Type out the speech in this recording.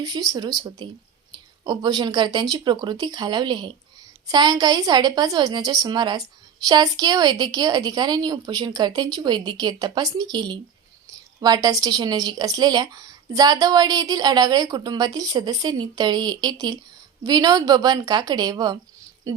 दिवशी सुरूच होते. उपोषणकर्त्यांची प्रकृती खालावली आहे. सायंकाळी 5:30 वाजण्याच्या सुमारास शासकीय वैद्यकीय अधिकाऱ्यांनी उपोषणकर्त्यांची वैद्यकीय तपासणी केली. वाटा स्टेशन नजीक असलेल्या जाधववाडी येथील अडागळे कुटुंबातील सदस्यांनी तळी येथील विनोद बबन काकडे व.